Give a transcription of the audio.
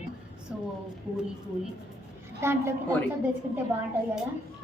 So puri puri. దాంట్లోకి Thums Up తెచ్చుకుంటే బాగుంటుంది కదా.